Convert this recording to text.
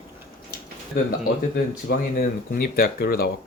어쨌든 지방이는 국립대학교를 나왔고.